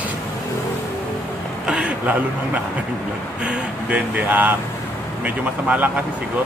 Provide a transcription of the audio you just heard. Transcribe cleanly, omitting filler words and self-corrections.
Lalo nang na-high blood. Hindi. Medyo masama lang kasi siguro.